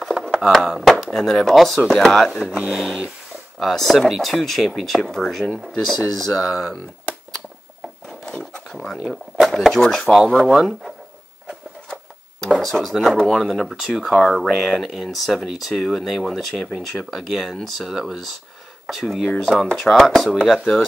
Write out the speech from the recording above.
And then I've also got the 72 championship version. This is, come on, you, the George Follmer one. So it was the number 1 and the number 2 car ran in 72, and they won the championship again. So that was 2 years on the trot. So we got those.